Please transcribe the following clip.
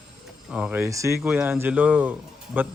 Okay, si Kuya Angelo, ba't